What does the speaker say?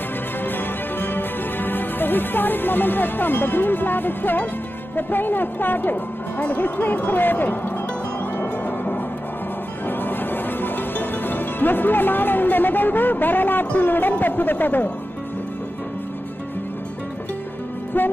The historic moment has come. The green flag is shown. The train has started and history is created. முக்கியமான இந்த நிகழ்வு வரலாற்றில் இடம் பெற்றுவிட்டது.